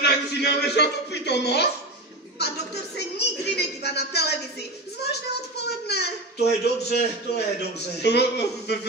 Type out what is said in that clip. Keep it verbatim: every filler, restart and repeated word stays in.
Nic jiného než na tu pitomost? Pan doktor se nikdy nedívá na televizi, zvlášť na odpoledne. To je dobře, to je dobře.